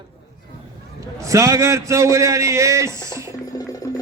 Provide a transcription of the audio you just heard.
सागर चौगुले आणि यश.